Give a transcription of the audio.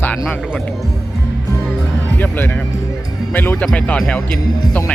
สารมากทุกคน เพียบเลยนะครับ ไม่รู้จะไปต่อแถวกินตรงไหน.